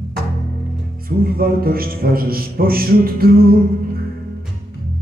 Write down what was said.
Słów wartość ważysz pośród dróg.